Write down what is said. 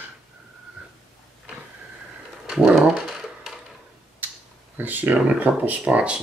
Well, I see on a couple spots